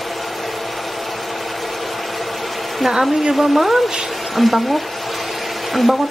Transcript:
Naamoy niyo ba, ma'am? Ang bango. Ang bango.